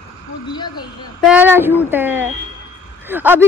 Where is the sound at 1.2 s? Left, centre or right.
Centre.